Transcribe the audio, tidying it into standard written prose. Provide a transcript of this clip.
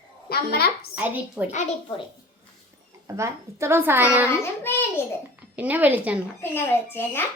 നമ്മുടെ അരിപ്പൊടി. അടിപ്പൊടി. അപ്പം ഇത്രയും സാധനമാണ് വേണ്ടിയത്. പിന്നെ വെളിച്ചെണ്ണ. പിന്നെ വെളിച്ചെണ്ണ.